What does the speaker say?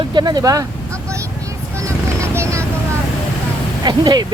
Ka na, di ba? Opo, 8 years ko na po na ginagawa po ito. Eh, hindi.